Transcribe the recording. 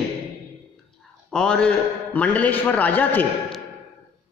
और मंडलेश्वर राजा थे।